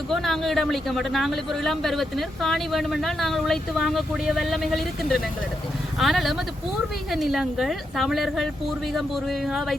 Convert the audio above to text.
நாங்கள் இடமளிக்க மாட்டோம். நாங்கள் இப்போ ஒரு இளம் பருவத்தினர், காணி வேண்டுமென்றால் நாங்கள் உழைத்து வாங்கக்கூடிய வல்லமைகள் இருக்கின்றன எங்களிடத்தில். ஆனால் எமது பூர்வீக நிலங்கள் தமிழர்கள் பூர்வீகமாக.